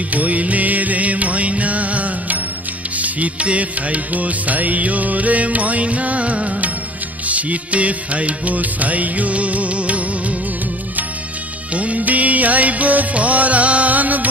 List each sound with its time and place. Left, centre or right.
0.1 s music: right
11.7 s music: right